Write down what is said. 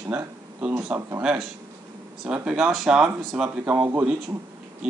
Né? Todo mundo sabe o que é um hash? Você vai pegar a chave, você vai aplicar um algoritmo e